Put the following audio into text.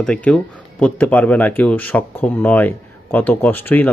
কেউ পড়তে পারবে না, কেউ সক্ষম নয়। কত কষ্টই না।